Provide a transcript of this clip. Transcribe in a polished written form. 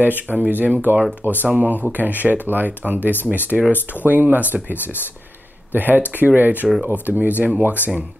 Fetch a museum guard or someone who can shed light on these mysterious twin masterpieces. The head curator of the museum walks in.